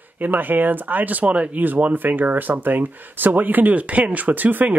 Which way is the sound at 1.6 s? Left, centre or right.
Right.